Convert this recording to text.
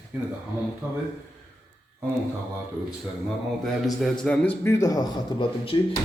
Yenə də hamam otağı. Hamam otaqları da ölçüləri normal, dəyərli izləyicilərimiz. Bir daha xatırladım ki,